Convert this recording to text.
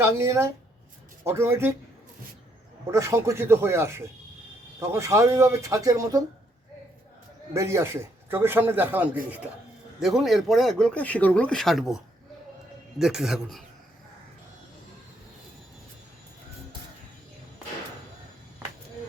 টান নিয়ে নেয়, অটোমেটিক ওটা সংকুচিত হয়ে আসে, তখন স্বাভাবিকভাবে ছাঁচের মতন বেরিয়ে আসে। চোখের সামনে দেখালাম জিনিসটা। দেখুন, এরপরে এগুলোকে শিকড়গুলোকে ছাঁটবো, দেখতে থাকুন।